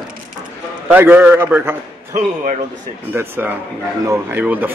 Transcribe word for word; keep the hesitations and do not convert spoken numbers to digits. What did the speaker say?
Tiger uppercut. Oh, I rolled a six. And that's, uh, no, I rolled a